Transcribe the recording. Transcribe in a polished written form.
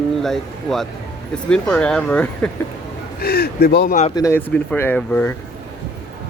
Like what? It's been forever. 'Di ba umaarte ng it's been forever?